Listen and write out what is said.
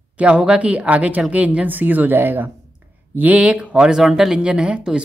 क्या होगा कि आगे चल के इंजन सीज हो जाएगा। ये एक हॉरिजॉन्टल इंजन है तो इस